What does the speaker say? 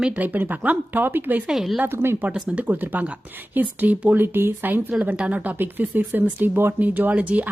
Try பண்ணி பார்க்கலாம். Topic வைஸாக எல்லாத்துக்குமே இம்பார்ட்டன்ஸ் வந்து கொடுத்துருப்பாங்க. History, polity, science ரெலவெண்டான topic, physics, chemistry, botany, zoology,